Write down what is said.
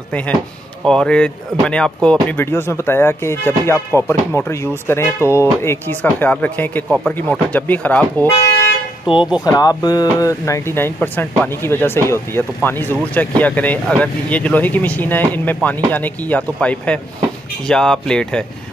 करते हैं। और मैंने आपको अपनी वीडियोस में बताया कि जब भी आप कॉपर की मोटर यूज़ करें तो एक चीज़ का ख्याल रखें कि कॉपर की मोटर जब भी ख़राब हो तो वो ख़राब 99% पानी की वजह से ही होती है। तो पानी ज़रूर चेक किया करें। अगर ये जो लोहे की मशीन है इनमें पानी जाने की या तो पाइप है या प्लेट है।